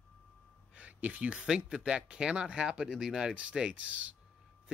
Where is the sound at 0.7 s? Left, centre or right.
Right.